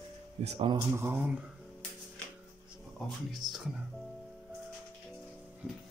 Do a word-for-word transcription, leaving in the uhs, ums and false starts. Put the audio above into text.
Hier ist auch noch ein Raum. Ist aber auch nichts drin.